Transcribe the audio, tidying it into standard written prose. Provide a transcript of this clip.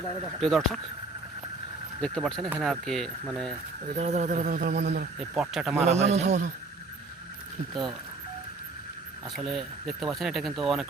প্রিয় দর্শক, দেখতে পাচ্ছেন এখানে আর কি মানে এই পর্চাটা মারা হয়েছে। তো আসলে দেখতে পাচ্ছেন এটা কিন্তু অনেক।